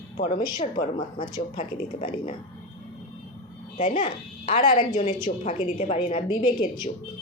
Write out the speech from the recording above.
পরমেশ্বর পরমাত্মার চোখ ফাঁকি দিতে পারি না, তাই না? আর আরেকজনের চোখ ফাঁকি দিতে পারি না, বিবেকের চোখ।